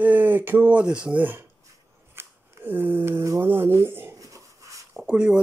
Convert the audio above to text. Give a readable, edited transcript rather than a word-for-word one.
今日はですね、罠に、くくり罠。